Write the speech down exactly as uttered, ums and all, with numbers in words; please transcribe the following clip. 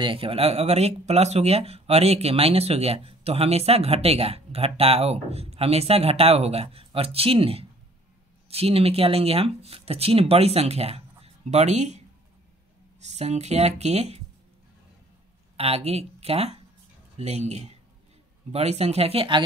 केवल। अगर एक प्लस हो गया और एक माइनस हो गया तो हमेशा घटेगा, घटाओ, हमेशा घटाव होगा। और चिन्ह, चिन्ह में क्या लेंगे हम, तो चिन्ह बड़ी संख्या, बड़ी संख्या के आगे का लेंगे, बड़ी संख्या के आगे।